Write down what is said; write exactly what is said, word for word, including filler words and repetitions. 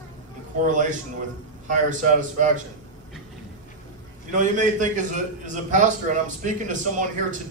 In correlation with higher satisfaction. You know, you may think as a, as a pastor, and I'm speaking to someone here today,